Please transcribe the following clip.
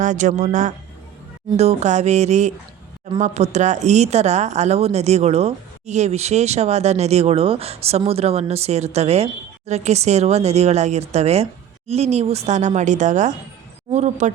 ಜಮುನಾ, ಸಿಂಧು, ಕಾವೇರಿ, ಬ್ರಹ್ಮಪುತ್ರ ಈ ಥರ ಹಲವು ನದಿಗಳು, ಹೀಗೆ ವಿಶೇಷವಾದ ನದಿಗಳು ಸಮುದ್ರವನ್ನು ಸೇರುತ್ತವೆ. ಸಮುದ್ರಕ್ಕೆ ಸೇರುವ ನದಿಗಳಾಗಿರ್ತವೆ. ಇಲ್ಲಿ ನೀವು ಸ್ನಾನ ಮಾಡಿದಾಗ 3 ಪಟ್ಟು.